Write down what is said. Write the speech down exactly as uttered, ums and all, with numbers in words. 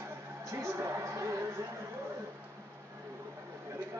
Cheese is in the.